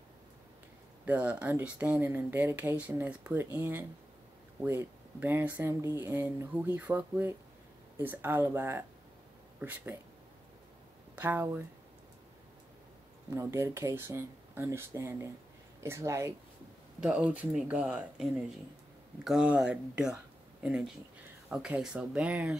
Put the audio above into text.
The understanding and dedication that's put in with Baron Samedi and who he fuck with is all about respect. Power, you know, dedication, understanding. It's like the ultimate God energy. God energy. Okay, so Baron